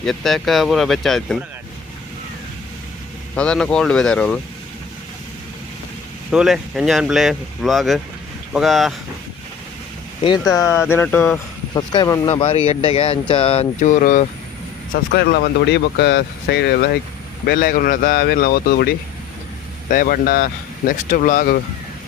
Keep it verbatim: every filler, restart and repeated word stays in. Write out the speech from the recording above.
ಎತ್ತಕ ಪೂರ ಬೆಚ್ಚ ಆಯ್ತು. ಸಾಧಾರಣ ಕೋಲ್ಡ್ ವೆದರ್ ಅವು. ತೂಲೆ, enjoy play vlog. ಬೊಕ ಇನ್ನಿತ ದಿನಟು ಸಬ್ಸ್ಕ್ರೈಬ್ ಮನ್ಪುನ ಬಾರಿ ಎಡ್ಡೆಗೆ. ಅಂಚ ಒಂಚೂರು ಸಬ್ಸ್ಕ್ರೈಬ್ಲ ಮಂತ್ ಬಿಡಿ. ಬೊಕ್ಕ side like bell icon ಉಂಡತ, ಅವೆಲ್ಲ ಒತ್ತುದು ಬಿಡಿ. ದಯಪಂಡ ನೆಕ್ಸ್ಟ್ ವ್ಲಾಗ್.